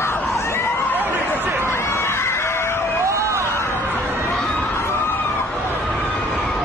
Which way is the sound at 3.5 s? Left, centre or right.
Left.